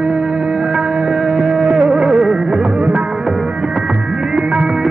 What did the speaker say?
(no speech)